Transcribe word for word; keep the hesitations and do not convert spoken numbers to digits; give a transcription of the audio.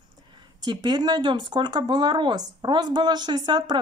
Теперь найдем, сколько было роз. Роз было шестьдесят.